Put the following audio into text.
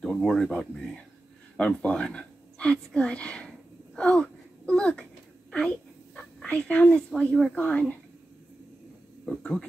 Don't worry about me. I'm fine. That's good. Oh, look. I found this while you were gone. A cookie?